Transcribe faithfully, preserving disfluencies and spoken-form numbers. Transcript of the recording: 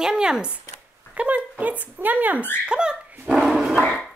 Yum yums. Come on, it's yum yums. Come on.